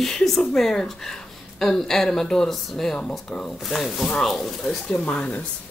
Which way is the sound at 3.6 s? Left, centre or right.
Centre.